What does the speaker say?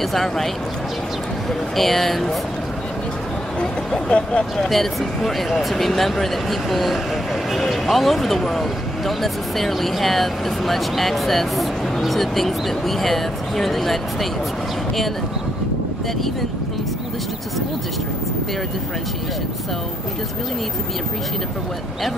Is our right, and that it's important to remember that people all over the world don't necessarily have as much access to the things that we have here in the United States, and that even from school district to school district there are differentiations. So we just really need to be appreciative for whatever.